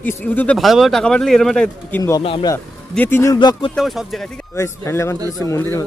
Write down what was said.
ইউটিউবে ভালো ভালো টাকা পাঠালে এরকম একটা কিনবো আমরা দিয়ে তিনজন ব্লগ করতে হবে সব জায়গায়, ঠিক আছে? ফাইনালি এখন চলেছি মন্দিরের।